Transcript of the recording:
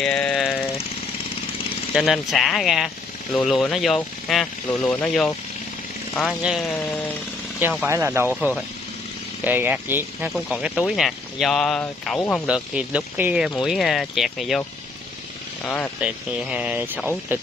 Cho nên xả ra lùa lùa nó vô ha, lùa lùa nó vô đó, chứ không phải là đồ kề gạt gì. Nó cũng còn cái túi nè, do cẩu không được thì đút cái mũi chẹt này vô đó, thì sổ từ.